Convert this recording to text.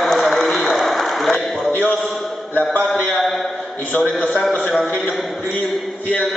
Alegría, juráis por Dios, la patria y sobre estos santos evangelios cumplir fielmente.